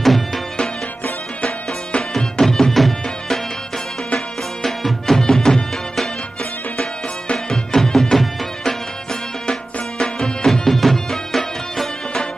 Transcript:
(no speech)